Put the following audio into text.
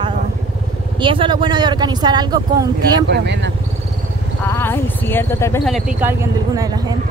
Y eso es lo bueno de organizar algo con tiempo. Mira la colmena. Ay, cierto, tal vez no le pica a alguien de alguna de la gente.